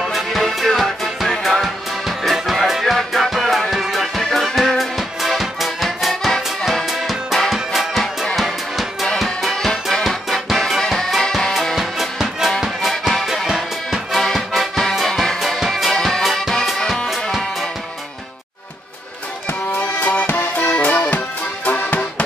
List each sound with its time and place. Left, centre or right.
0.1 s music: centre
11.7 s music: centre
14.9 s music: centre
20.0 s music: left